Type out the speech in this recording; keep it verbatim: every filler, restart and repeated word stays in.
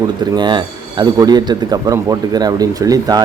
கொடுத்துருங்க, அது கொடியேற்றத்துக்கு அப்புறம் போட்டுக்கிறேன் அப்படின்னு சொல்லி தா.